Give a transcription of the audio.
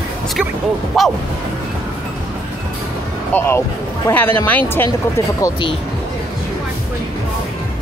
Scooby, oh, whoa! Uh-oh. We're having a mind technical difficulty.